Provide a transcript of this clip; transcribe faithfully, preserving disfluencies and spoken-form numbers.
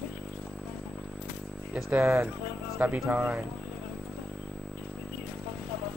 Yes, Dan. Stabby time.